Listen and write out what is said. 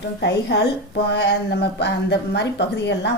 அப்புறம் கைகால் நம்ம அந்த மாதிரி பகுதிகளெலாம்.